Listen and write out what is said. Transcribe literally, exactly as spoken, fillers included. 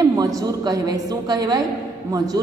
મજૂર કહેવાય. શું કહેવાય? મજૂર.